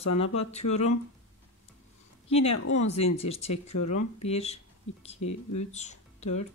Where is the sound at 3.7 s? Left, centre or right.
Left.